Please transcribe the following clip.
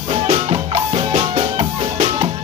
(no speech)